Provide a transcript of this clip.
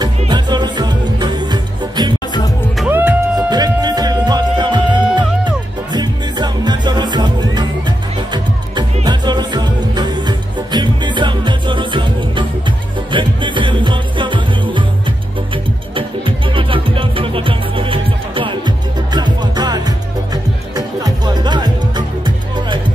Natural sabuni. Give us sabuni. Make me feel hot kama jua. Give me some natural sabuni. Natural sabuni. Give me some natural sabuni. Make me feel hot kama jua. Kama unataka kudance, unaweza dance na mimi tafadhali. Tafadhali. Tafadhali. Alright.